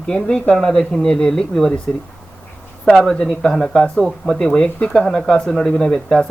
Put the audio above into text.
ಕೇಂದ್ರೀಕರಣದ ಹಿನ್ನೆಲೆಯಲ್ಲಿ ವಿವರಿಸಿರಿ. ಸಾರ್ವಜನಿಕ ಹಣಕಾಸು ಮತ್ತು ವೈಯಕ್ತಿಕ ಹಣಕಾಸು ನಡುವಿನ ವ್ಯತ್ಯಾಸ.